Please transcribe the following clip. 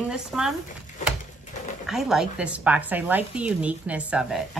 This month, I like this box. I like the uniqueness of it.